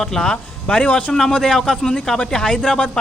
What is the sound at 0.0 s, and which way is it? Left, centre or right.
Speech, centre.